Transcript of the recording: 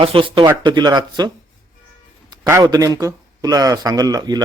अस्वस्थ वाटतं तिला रातचं. काय होतं नेमकं तुला सांगायला हिला?